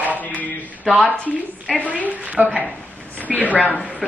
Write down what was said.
Dotties, I believe. Okay, speed round for